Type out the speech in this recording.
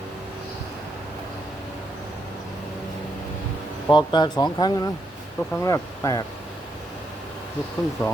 ปอกแตกสองครั้งนะก็ครั้งแรกแตก ยกครึ่งสอง